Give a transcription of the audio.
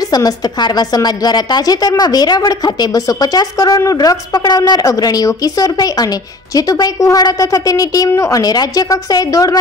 સમસ્ત ખારવા સમાજ દ્વારા તાજેતરમાં વેરાવળ ખાતે 250 કરોડનું ડ્રગ્સ પકડાવનાર અગ્રણીઓ કિશોરભાઈ અને જીતુભાઈ કુહાડા તથા તેની ટીમનું અને રાજ્ય કક્ષાએ દોડમાં.